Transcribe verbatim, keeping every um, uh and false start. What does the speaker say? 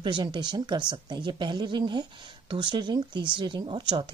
Representation कर सकते हैं। ये पहली रिंग है, दूसरी रिंग, तीसरी रिंग और चौथी।